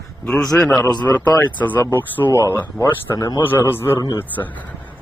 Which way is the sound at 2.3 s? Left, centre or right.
Left.